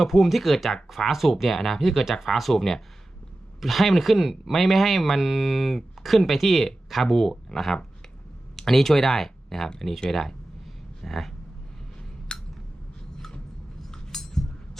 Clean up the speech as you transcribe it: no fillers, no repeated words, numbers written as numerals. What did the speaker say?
หภูมิที่เกิดจากฝาสูบเนี่ยนะที่เกิดจากฝาสูบเนี่ย ให้มันขึ้นไม่ให้มันขึ้นไปที่คาบูนะครับ อันนี้ช่วยได้นะครับ อันนี้ช่วยได้ นะ